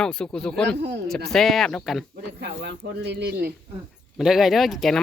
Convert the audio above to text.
น้องสุขุสุคนแซ่บๆนำกัน บ่ได้ข่าววางพ้นลินๆนี่ มาเด้อเอ้ยเด้อ กินแกงหน่อ